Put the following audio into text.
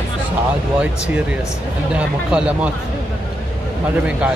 سعاد وايد serious، عندها مكالمات، ما أدري مين قاعد.